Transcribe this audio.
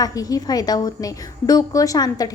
काहीही फायदा होत नाही. डोकं शांत.